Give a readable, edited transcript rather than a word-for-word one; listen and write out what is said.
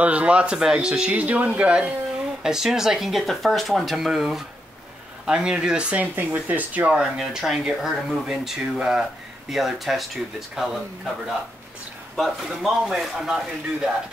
There's lots of eggs, so she's doing good. As soon as I can get the first one to move, I'm going to do the same thing with this jar. I'm going to try and get her to move into the other test tube that's covered up. But for the moment, I'm not going to do that.